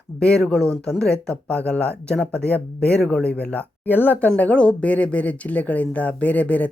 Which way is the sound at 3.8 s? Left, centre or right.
Left.